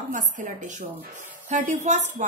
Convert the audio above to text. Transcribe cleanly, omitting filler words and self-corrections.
Muscular tissue. 31st.